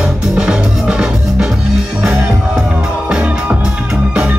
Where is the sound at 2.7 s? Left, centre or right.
Centre.